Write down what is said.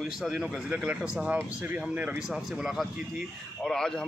गुज़िश्ता दिनों ज़िला कलेक्टर साहब से भी हमने रवि साहब से मुलाकात की थी और आज हम।